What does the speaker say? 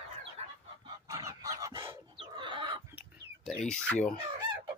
The ASIO.